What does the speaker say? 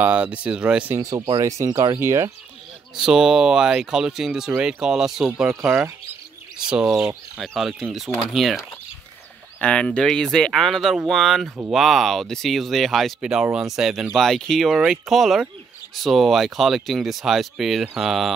This is racing, super racing car here. So I collecting this red color super car. So I collecting this one here. And there is a another one. Wow, this is a high speed R17 bike here, red color. So I collecting this high speed.